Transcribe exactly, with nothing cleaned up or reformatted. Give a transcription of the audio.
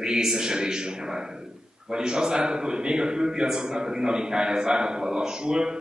Részesedésünk emelkedik. Vagyis azt látható, hogy még a külpiacoknak a dinamikája az várhatóan lassul.